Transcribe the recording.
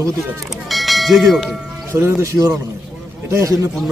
অনুভূতি কাজ করে, জেগে ওঠে, শরীরে শিহরণ হয়। এটাই আসলে পূর্ণ।